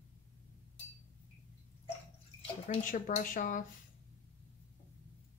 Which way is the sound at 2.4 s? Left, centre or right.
Left.